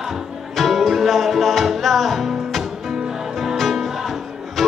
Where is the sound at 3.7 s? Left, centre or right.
Centre.